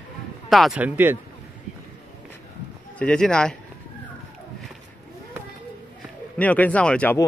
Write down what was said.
大成殿，姐姐进来，你有跟上我的脚步？